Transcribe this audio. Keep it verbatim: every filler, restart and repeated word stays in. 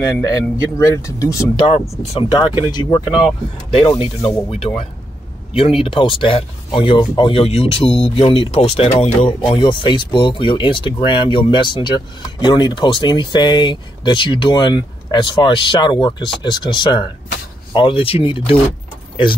And, and getting ready to do some dark, some dark energy work and all, they don't need to know what we're doing. You don't need to post that on your, on your YouTube. You don't need to post that on your, on your Facebook, your Instagram, your Messenger. You don't need to post anything that you're doing as far as shadow work is, is concerned. All that you need to do is